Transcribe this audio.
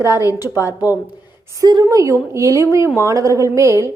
என்று பார்ப்போம். சிறுமையும் எளிமையுமானவர்கள் மேல்.